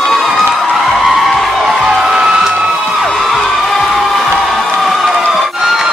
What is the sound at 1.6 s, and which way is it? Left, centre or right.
Music, centre.